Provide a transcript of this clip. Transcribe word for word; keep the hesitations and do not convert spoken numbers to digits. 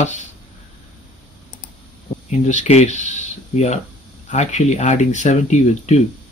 In this case, we are actually adding seventy with two.